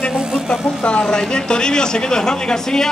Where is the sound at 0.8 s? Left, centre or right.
Left.